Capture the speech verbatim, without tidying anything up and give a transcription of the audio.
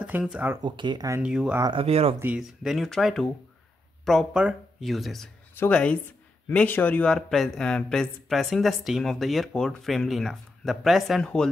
Things are okay and you are aware of these, then you try to proper uses. So guys, make sure you are pre uh, press, pressing the stem of the AirPod firmly enough. The press and hold.